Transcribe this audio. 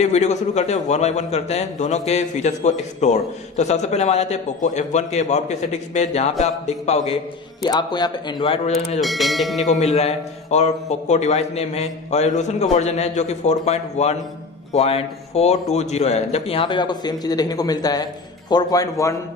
Video को शुरू करते हैं, one by one करते हैं दोनों के फीचर्स को एक्सप्लोर। तो सबसे पहले हम आ जाते हैं पोको F1 के अबाउट के सेटिंग्स में, जहां पे आप देख पाओगे कि आपको यहाँ पे एंड्रॉयड वर्जन है जो 10 देखने को मिल रहा है और Poco device name है और एवोल्यूशन का वर्जन है जो कि 4.1.420 है। जबकि यहाँ पे भी आपको सेम चीज़ें देखने को मिलता है 4.1।